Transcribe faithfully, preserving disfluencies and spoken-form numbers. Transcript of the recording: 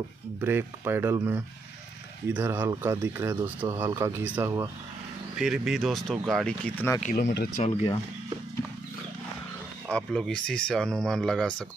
Brake pedal में इधर हल्का दिख रहा है दोस्तों, हल्का घिसा हुआ। फिर भी दोस्तों गाड़ी कितना किलोमीटर चल गया आप लोग इसी से अनुमान लगा सकते।